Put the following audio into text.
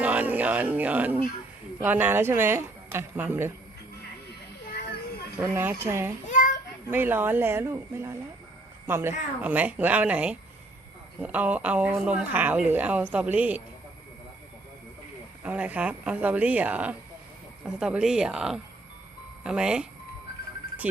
งอนงอนงอน รอนานแล้วใช่ไหมอ่ะมัมเลย โดนัทใช่ไหม ไม่ร้อนแล้วลูกไม่ร้อนแล้ว มัมเลยมัมไหมหนูเอาไหน หนูเอานมขาวหรือเอาสตรอเบอรี่ เอาอะไรครับ เอาสตรอเบอรี่เหรอ เอาสตรอเบอรี่เหรอ เอาไหม